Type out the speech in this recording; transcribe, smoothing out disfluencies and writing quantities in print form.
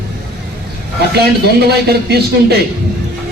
అట్లాంటి ద్వంద్వ వైఖరి తీసుకుంటే.